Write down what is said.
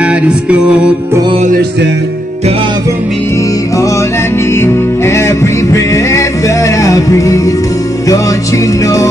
Kaleidoscope colors that cover me, all I need, every breath that I breathe. Don't you know?